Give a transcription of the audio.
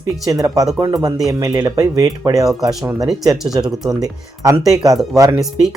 చెందిన 11 మంది ఎమ్మెల్యేలపై వేటు పడే అవకాశం ఉందని చర్చ జరుగుతుంది. అంతేకాదు, వారిని స్పీకర్